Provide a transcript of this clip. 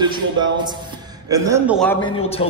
Digital balance. And then the lab manual tells